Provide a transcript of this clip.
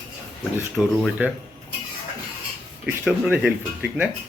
ওই যে store room, এটা এক্সট্রাঅর্ডিনারি হেল্পফুল, ঠিক না?